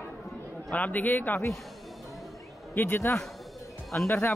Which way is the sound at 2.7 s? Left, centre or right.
Left.